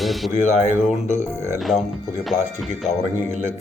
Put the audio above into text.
പുതിയതായതുകൊണ്ട് എല്ലാം പുതിയ പ്ലാസ്റ്റിക് കവറിങ്ങിലൊക്കെ.